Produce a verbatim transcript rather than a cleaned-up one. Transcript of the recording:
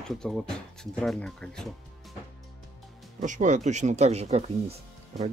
Вот это вот центральное кольцо. Прошиваю точно так же, как и низ.